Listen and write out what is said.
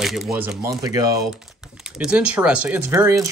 Like it was a month ago. It's interesting. It's very interesting.